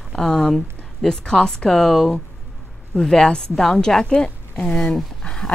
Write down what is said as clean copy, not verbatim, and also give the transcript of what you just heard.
This Costco vest down jacket, and I